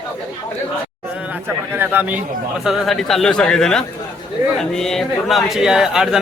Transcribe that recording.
तर अशा प्रकारे आता आम्ही प्रसादासाठी चाललोय सगळेजण आणि पूर्ण आमची 8 जण.